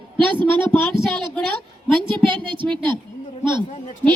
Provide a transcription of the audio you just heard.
Plus మన పాఠశాలకు కూడా మంచి పేరు తెచ్చిపెట్టినారు. మీ.